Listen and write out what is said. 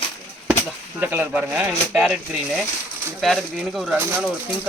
இந்த கலர் பாருங்கள். இது பேரட் க்ரீனு. இந்த பேரட் க்ரீனுக்கு ஒரு அருமையான ஒரு பிங்க்.